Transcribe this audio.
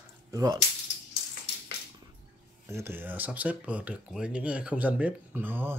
Gọn, có thể sắp xếp được với những không gian bếp nó.